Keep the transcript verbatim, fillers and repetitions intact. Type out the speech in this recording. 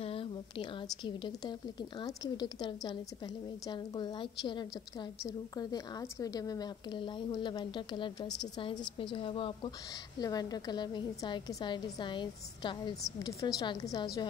हम अपनी आज की वीडियो की तरफ। लेकिन आज की वीडियो की तरफ जाने से पहले मेरे चैनल को like, share और सब्सक्राइब ज़रूर कर दें। आज की वीडियो में मैं आपके लिए लाई हूँ lavender colour dress design, जिसमें जो है वो आपको लेवेंडर कलर में ही सारे के सारे design, styles, different style के साथ जो है।